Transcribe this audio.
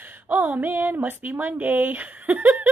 Oh man, must be Monday.